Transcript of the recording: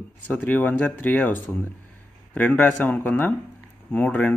So 3 1 జా 3 వస్తుంది. 2 రాసాం అనుకుందాం, 3 2.